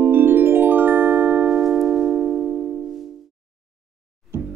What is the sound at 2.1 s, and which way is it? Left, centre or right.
Music, centre.